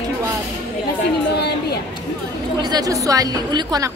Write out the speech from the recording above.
Basi nimewaambia. Nikuulize tu swali, ulikuwa na